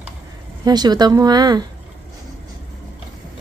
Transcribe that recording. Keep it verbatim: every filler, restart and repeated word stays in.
Theo sự tao mua à.